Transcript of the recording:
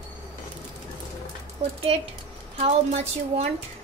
Put it how much you want.